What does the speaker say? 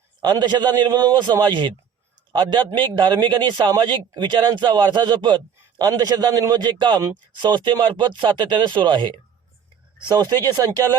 अंधश्रद्धा निर्मूलन व समाजहित. आध्यात्मिक, धार्मिक आणि सामाजिक विचारांचा वारसा जपत अंधश्रद्धा निर्मूलनाचे काम संस्थेमार्फत सातत्याने सुरू आहे. संस्थेचे संचालक.